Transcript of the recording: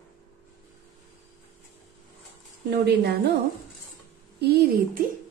ನೋಡಿ, ನಾನು ಈ ರೀತಿ.